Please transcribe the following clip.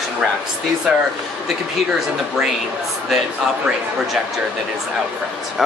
Racks. These are the computers and the brains that operate the projector that is out front.